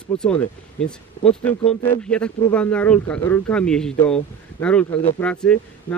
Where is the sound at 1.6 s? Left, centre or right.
Left.